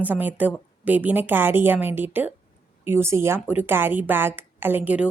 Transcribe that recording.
സമയത്ത് ബേബീനെ ക്യാരി ചെയ്യാൻ വേണ്ടിയിട്ട് യൂസ് ചെയ്യാം. ഒരു ക്യാരി ബാഗ് അല്ലെങ്കിൽ ഒരു.